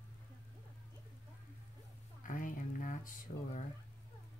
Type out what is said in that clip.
I am not sure.